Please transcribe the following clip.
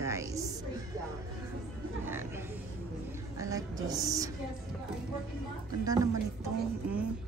Guys. Ayan. I like this. Ganda naman ito.